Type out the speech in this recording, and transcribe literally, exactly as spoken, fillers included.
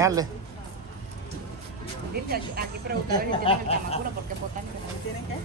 Aquí, aquí preguntaron si tienen el Tamacura porque es botánica. ¿Tienen qué?